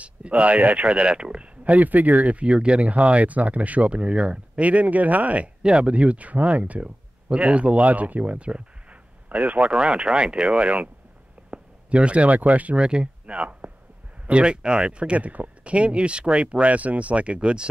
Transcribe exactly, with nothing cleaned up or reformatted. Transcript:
Well, I, I tried that afterwards. How do you figure if you're getting high, it's not going to show up in your urine? He didn't get high. Yeah, but he was trying to. What, what was the logic well, he went through? I just walk around trying to. I don't. Do you understand my question, Ricky? No. If, Rick, all right, forget the quote. Can't you scrape resins like a good